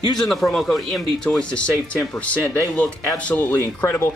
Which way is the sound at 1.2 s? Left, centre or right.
Centre.